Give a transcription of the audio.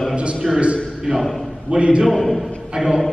I'm just curious, you know, what are you doing? I go,